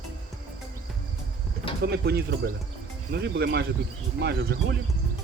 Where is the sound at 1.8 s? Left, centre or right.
Right.